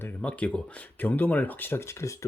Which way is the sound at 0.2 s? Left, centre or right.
Centre.